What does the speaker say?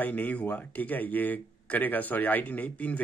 नहीं हुआ, ठीक है, ये करेगा, सॉरी आईडी नहीं, पिन।